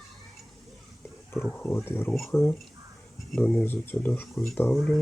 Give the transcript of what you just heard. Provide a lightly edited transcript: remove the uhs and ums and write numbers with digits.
От я рухаю, донизу цю дошку здавлюю.